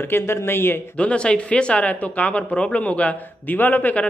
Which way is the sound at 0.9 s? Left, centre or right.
Centre.